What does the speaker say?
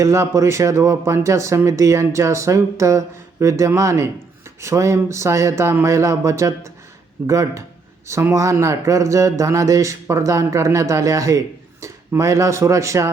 जिल्हा परिषद व पंचायत समिती यांच्या संयुक्त विद्यमाने स्वयंसहायता महिला बचत गट समूहांना कर्ज धनादेश प्रदान करण्यात आले आहे. महिला सुरक्षा.